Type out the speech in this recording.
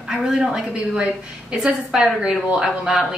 I really don't like a baby wipe. It says it's biodegradable. I will not